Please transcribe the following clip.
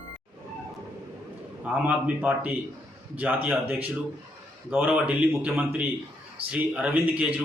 Aam Aadmi party జాతీయ అధ్యక్షులు, గౌరవ ఢిల్లీ ముఖ్యమంత్రి శ్రీ అరవింద్ కేజ్రీవాల్.